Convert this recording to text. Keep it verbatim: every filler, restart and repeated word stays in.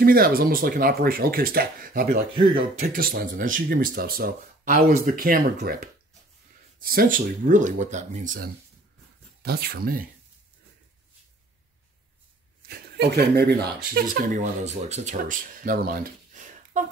Give me that. It was almost like an operation. Okay, stop. I'll be like, here you go, take this lens. And then she'd give me stuff. So I was the camera grip. Essentially, really what that means then, that's for me. Okay, maybe not. She just gave me one of those looks. It's hers. Never mind.